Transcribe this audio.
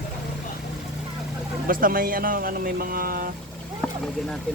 Basta may ano, may mga Lagyan natin.